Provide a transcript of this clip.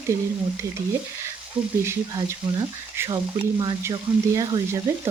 তেলের মধ্যে দিয়ে খুব বেশি ভাজবো না। সবগুলি মাছ যখন দেয়া হয়ে যাবে।